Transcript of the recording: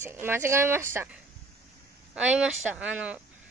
間違えました。ありました。